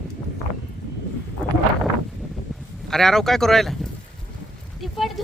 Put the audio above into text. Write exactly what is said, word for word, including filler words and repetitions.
अरे आरव, काय करू राहिला?